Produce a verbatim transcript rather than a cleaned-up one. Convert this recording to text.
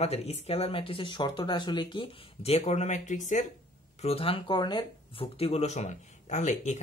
আমাদের স্কেলার ম্যাট্রিক্সের শর্তটা আসলে কি, যে কর্ণ ম্যাট্রিক্সের প্রধান কর্ণের ভুক্তিগুলো সমান। তাহলে এখানে।